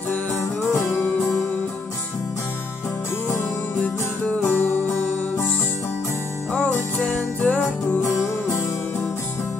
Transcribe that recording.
Hose, ooh, with the loose, oh, tender hose.